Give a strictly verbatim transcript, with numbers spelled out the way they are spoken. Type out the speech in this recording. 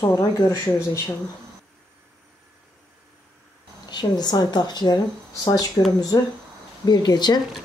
Sonra görüşürüz inşallah. Şimdi sayın takipçilerim, saç kürümüzü bir gece.